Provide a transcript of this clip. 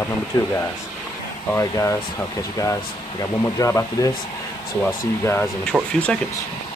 Number 2, guys. All right, guys, I'll catch you guys. I got one more job after this, so I'll see you guys in a short few seconds.